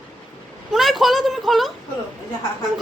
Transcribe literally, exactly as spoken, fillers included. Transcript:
মনে হয় খোলো, তুমি খোলো। খোলো, এই যে।